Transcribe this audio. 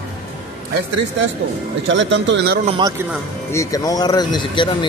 Es triste esto, echarle tanto dinero a una máquina y que no agarres ni siquiera ni.